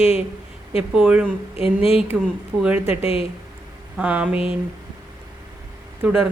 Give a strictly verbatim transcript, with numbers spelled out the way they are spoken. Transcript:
എപ്പോഴും എന്നേക്കും പുകഴ്ത്തട്ടെ. ആമീൻ. തുടർന്ന്.